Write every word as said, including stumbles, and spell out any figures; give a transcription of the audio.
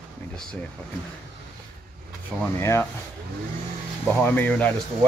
Let me just see if I can find me out. Behind me you'll notice the